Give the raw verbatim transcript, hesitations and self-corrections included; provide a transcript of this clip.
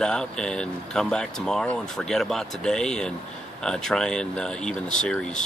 Out and come back tomorrow and forget about today and uh, try and uh, even the series.